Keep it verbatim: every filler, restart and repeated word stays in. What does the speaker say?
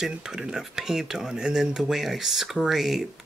Didn't put enough paint on, and then the way I scraped.